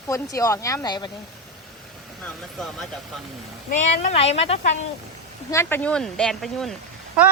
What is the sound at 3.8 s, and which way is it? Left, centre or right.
Speech, left.